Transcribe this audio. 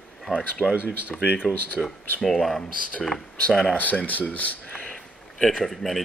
High explosives to vehicles to small arms to sonar sensors, air traffic management.